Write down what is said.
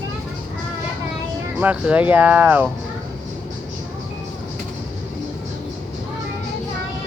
มะเขือยาว